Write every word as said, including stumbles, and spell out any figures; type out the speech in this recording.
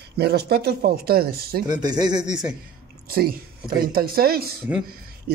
Mis respetos para ustedes, ¿sí? treinta y seis dice. Sí, okay. treinta y seis. Uh-huh. Y